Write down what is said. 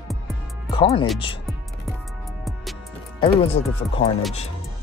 Carnage. Everyone's looking for Carnage.